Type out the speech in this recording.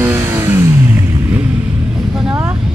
Ito na.